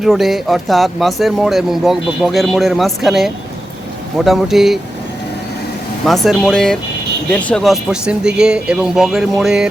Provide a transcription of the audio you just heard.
রোডে, অর্থাৎ মাছের মোড় এবং বগের মোড়ের মাঝখানে, মোটামুটি মাছের মোড়ের 150 গজ পশ্চিম দিকে এবং বগের মোড়ের।